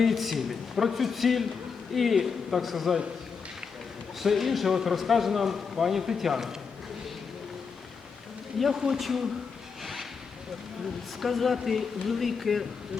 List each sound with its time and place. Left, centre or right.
0.0 s a man's voice: centre
4.2 s a man's voice: centre
8.7 s a man's voice: centre
9.8 s zipper: centre
11.2 s a man's voice: centre